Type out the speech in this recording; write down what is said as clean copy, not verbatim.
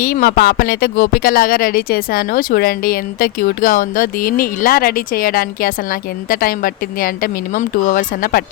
మా పాపనైతే గోపికలాగా రెడీ చేశాను. చూడండి ఎంత క్యూట్గా ఉందో. దీన్ని ఇలా రెడీ చేయడానికి అసలు నాకు ఎంత టైం పట్టింది అంటే మినిమం 2 అవర్స్ అన్న పట్టింది.